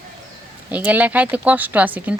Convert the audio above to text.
এগুলা খাইতে কষ্ট আছে কিন্তু।